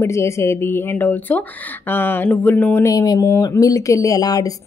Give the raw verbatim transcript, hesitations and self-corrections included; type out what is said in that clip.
చేసేది, and also నువ్వుల నూనె మేము మిల్లుకి వెళ్ళి ఎలా ఆడిస్తాం.